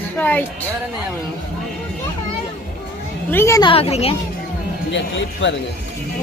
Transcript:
Right. நீங்க என்ன ஆகுறீங்க? இங்க கிளிப் பாருங்க.